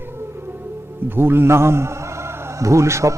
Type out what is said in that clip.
ভুল নাম, ভুল স্বপ্ন।